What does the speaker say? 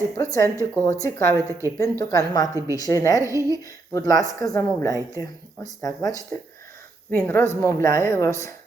10%, кого цікавий такий пентокан, мати більше енергії, будь ласка, замовляйте. Ось так, бачите? Він розмовляє.